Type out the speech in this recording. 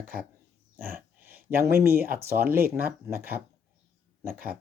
ครับ ยังไม่มีอักษรเลขนับนะครับ